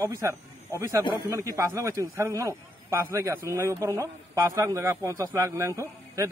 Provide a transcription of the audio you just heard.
Officer borok thwimani ki 5 lakh bai chwng sarwi mano, 5 lakh ya chwng naio borokno 5 lakh jaga 50 lakh nangtho.